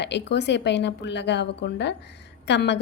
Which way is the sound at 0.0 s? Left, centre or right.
Left.